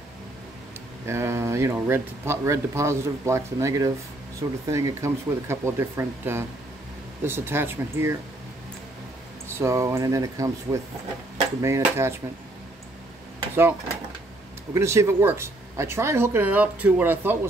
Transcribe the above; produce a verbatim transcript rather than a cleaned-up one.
Uh, you know, red to, red to positive, black to negative sort of thing. It comes with a couple of different, uh, this attachment here. So, and then it comes with the main attachment. So, we're gonna see if it works. I tried hooking it up to what I thought was